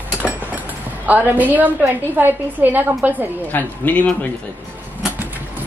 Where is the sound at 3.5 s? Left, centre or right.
Left.